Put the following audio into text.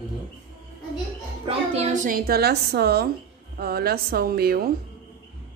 Prontinho, gente, olha só. Olha só o meu.